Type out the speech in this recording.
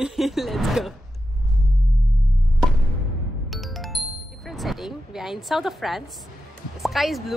Let's go. Different setting. We are in south of France. The sky is blue.